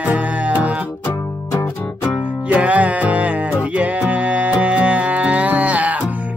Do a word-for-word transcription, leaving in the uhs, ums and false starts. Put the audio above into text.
Yeah, yeah.